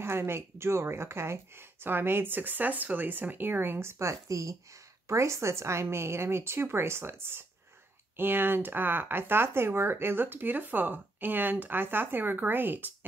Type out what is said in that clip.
How to make jewelry, okay? So I made successfully some earrings, but the bracelets I made two bracelets. And I thought they looked beautiful, and I thought they were great.